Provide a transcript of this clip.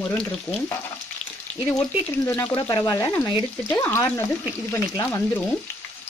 இருக்கும். இது ஒட்டிட்டு இருந்ததுன்னா கூட பரவாயில்ல, நம்ம எடுத்துட்டு ஆறுனது இது பண்ணிக்கலாம், வந்துடும்.